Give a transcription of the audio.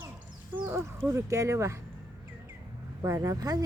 ဃုတကဲလၢၤဘၣ်, ပှၤနဖး